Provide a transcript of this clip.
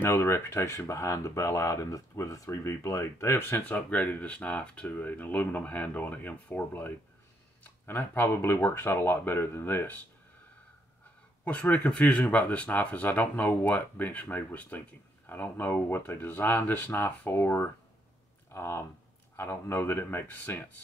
Know the reputation behind the Balout with the 3V blade. They have since upgraded this knife to an aluminum handle and an M4 blade, and that probably works out a lot better than this. What's really confusing about this knife is I don't know what Benchmade was thinking. I don't know what they designed this knife for. I don't know that it makes sense.